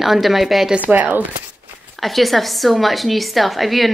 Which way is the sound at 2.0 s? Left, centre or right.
Centre.